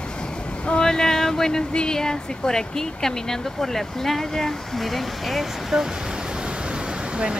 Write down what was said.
Hola, buenos días. Y por aquí caminando por la playa, miren esto. Bueno,